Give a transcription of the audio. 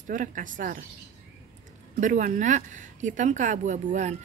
Kasar, berwarna hitam keabu-abuan.